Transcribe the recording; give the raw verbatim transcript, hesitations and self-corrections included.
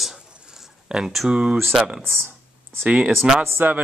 and two sevenths. See, it's not seven.